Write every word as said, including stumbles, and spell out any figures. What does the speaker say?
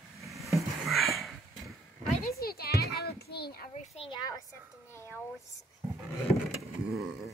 Why does your dad ever clean everything out except the nails?